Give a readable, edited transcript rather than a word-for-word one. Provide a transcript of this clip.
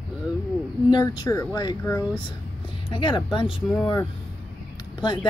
Nurture it while it grows. I got a bunch more plant.